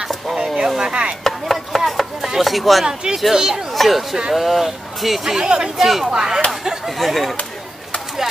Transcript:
เดี๋ยวมาให้ อันนี้มันแคบใช่ไหม 我喜欢，是，去。